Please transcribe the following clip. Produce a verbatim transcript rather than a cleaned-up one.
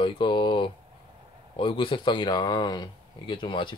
이거 얼굴 색상이랑 이게 좀 아쉽.